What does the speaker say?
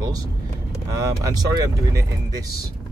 And sorry I'm doing it in this